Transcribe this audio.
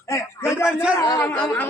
ரெண்டு பேரும் சேர்ந்து.